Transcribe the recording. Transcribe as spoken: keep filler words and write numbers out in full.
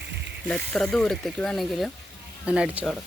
എത്ര ദൂരത്തേക്ക് വേണമെങ്കിലും അങ്ങനെ അടിച്ചു കൊടുക്കാം.